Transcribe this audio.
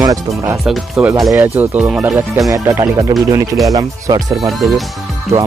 কেমন আছো তোমরা? আশা করছি সবাই ভালোই আছো। তো তোমাদের কাছে আমি একটা টালি কাটার ভিডিও নিয়ে চলে এলাম শর্টসের মাধ্যমে। তো।